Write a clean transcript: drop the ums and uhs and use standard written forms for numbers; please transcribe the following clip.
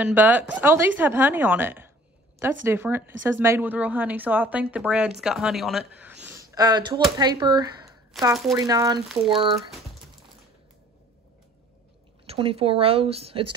Bucks. Oh, these have honey on it. That's different. It says made with real honey, so I think the bread's got honey on it. Toilet paper, $5.49 for 24 rolls. It's